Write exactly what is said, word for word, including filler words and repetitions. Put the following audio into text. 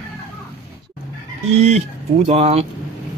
Ih, budang.